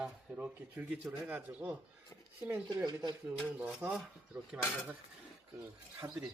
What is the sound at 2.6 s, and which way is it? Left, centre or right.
Speech, right.